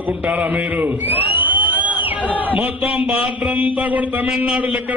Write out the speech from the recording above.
కుంటారా మీరు? మొత్తం బార్డర్ అంతా కూడా తమిళనాడు లిక్కర్.